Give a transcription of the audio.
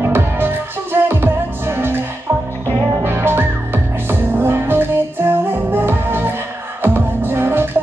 심장이 마치 알 수 없는 이 떨림에 완전히.